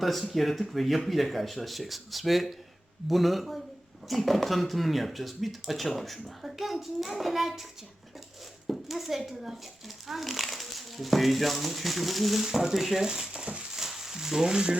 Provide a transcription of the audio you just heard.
Fantastik yaratık ve yapıyla karşılaşacaksınız. Ve bunu ilk bir tanıtımını yapacağız. Bir açalım şunu. Bakın içinden neler çıkacak. Nasıl haritalar çıkacak? Hangi haritalar? Çok heyecanlı çünkü bu bizim Ateş'e doğum günü.